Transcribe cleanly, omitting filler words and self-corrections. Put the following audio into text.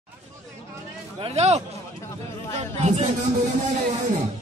बैठ जाओ। जिसका नाम बोला जाएगा वो आएगा।